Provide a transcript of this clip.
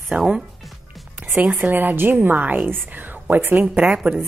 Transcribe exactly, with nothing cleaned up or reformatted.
Sem acelerar demais. O X-Slim Pré, por